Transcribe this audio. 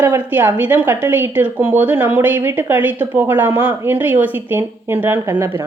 சக்கரவர்த்தி அவ்விதம் கட்டளையிட்டிருக்கும் போது நம்முடைய வீட்டுக்கு அழைத்து போகலாமா என்று யோசித்தேன் என்றான் கண்ணபிரான்.